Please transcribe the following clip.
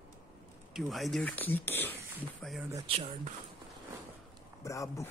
E o Rider Kick do Fire Gachardo. Brabo.